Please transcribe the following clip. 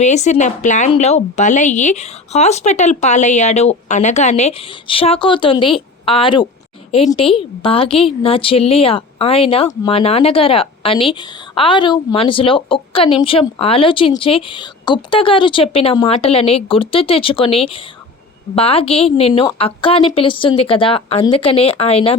వేసిన ప్లాన్లో బలయ్యి హాస్పిటల్ పాలయ్యాడు అనగానే షాక్ అవుతుంది ఆరు. ఏంటి బాగి నా చెల్లియా, ఆయన మా నాన్నగారా అని ఆరు మనసులో ఒక్క నిమిషం ఆలోచించి గుప్తా గారు చెప్పిన మాటలని గుర్తు తెచ్చుకొని, బాగి నిన్ను అక్క అని పిలుస్తుంది కదా, అందుకనే ఆయన.